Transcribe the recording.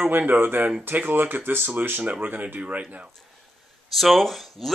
Window, then take a look at this solution that we're going to do right now. So,